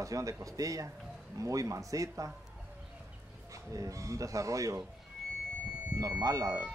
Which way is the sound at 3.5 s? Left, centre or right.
Right.